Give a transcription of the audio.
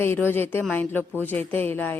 ఈ రోజు అయితే మా ఇంట్లో పూజ అయితే ఇలా.